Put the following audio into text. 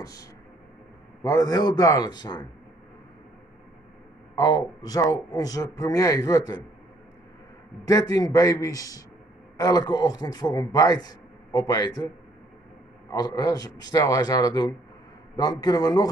Laat het heel duidelijk zijn. Al zou onze premier Rutte 13 baby's elke ochtend voor ontbijt opeten, stel hij zou dat doen, dan kunnen we nog.